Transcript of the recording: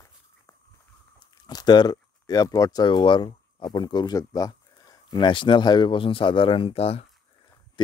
तर या प्लॉटचा व्यवहार आपण करू शकता. नॅशनल हायवेपासून साधारणतः.